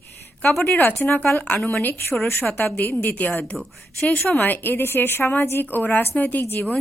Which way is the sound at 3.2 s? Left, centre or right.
Left.